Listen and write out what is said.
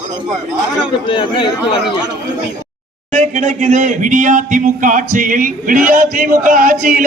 கிடைக்குது. விடியா திமுக ஆட்சியில், விடியா திமுக ஆட்சியில்.